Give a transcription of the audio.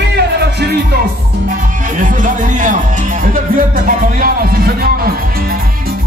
De los chivitos. Esa es la alegría. Es el fiesta ecuatoriano, sí señor.